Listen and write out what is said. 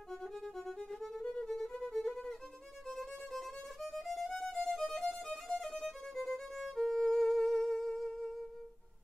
(no speech)